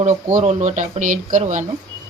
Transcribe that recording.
થોડો કોરો લોટ આપણે એડ કરવાનો.